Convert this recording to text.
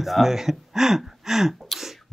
네.